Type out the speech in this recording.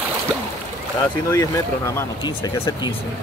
Estaba haciendo 10 metros nada más, no 15, hay que hacer 15.